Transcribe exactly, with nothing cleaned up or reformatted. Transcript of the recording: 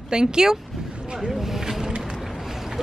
Thank you.